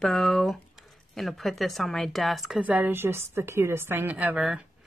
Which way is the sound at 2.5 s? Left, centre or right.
Right.